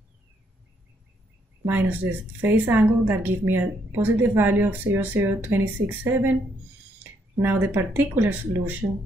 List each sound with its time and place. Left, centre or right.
1.7 s a woman's voice: right